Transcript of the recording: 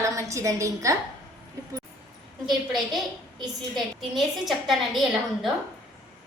మంచిదండి. ఇంకా ఇప్పుడైతే ఈ స్వీట్ అయితే తినేసి చెప్తానండి ఎలా ఉందో.